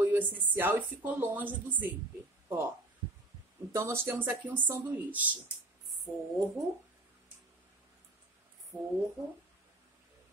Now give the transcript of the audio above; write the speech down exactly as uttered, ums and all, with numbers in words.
O essencial e ficou longe do zíper, ó. Então, nós temos aqui um sanduíche. Forro, forro.